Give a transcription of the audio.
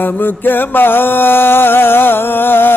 के बाद।